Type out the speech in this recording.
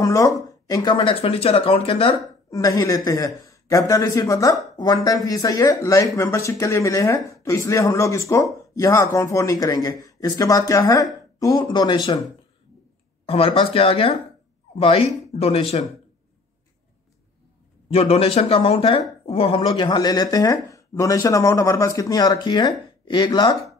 हम लोग income and expenditure account के अंदर नहीं लेते हैं। कैपिटल रिसीट मतलब one time fees है, ये लाइफ मेंबरशिप के लिए मिले हैं, तो इसलिए हम लोग इसको यहां अकाउंट फॉर नहीं करेंगे। इसके बाद क्या है, टू डोनेशन, हमारे पास क्या आ गया, बाई डोनेशन। जो डोनेशन का अमाउंट है वो हम लोग यहां ले लेते हैं। डोनेशन अमाउंट हमारे पास कितनी आ रखी है, 1 लाख।